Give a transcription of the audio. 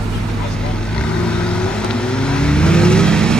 (no speech)